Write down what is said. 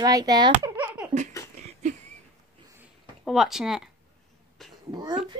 Right there. We're watching it.